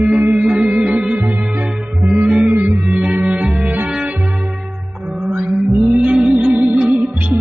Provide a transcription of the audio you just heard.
꽃잎이.